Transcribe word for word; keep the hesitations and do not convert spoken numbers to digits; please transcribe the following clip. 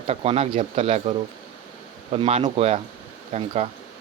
कोणाक झेपतला करूक, पण मानूक होया त्यांका.